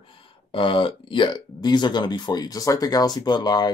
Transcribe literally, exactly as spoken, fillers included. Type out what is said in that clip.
Uh, yeah, these are gonna be for you. Just like the Galaxy Bud Live.